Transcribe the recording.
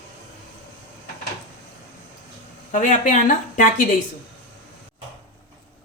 હવે આપણે આને ઢાંકી દઈશું.